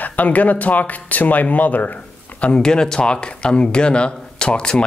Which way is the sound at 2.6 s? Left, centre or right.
Centre.